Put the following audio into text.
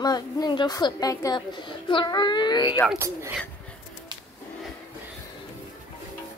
My ninja flip back up.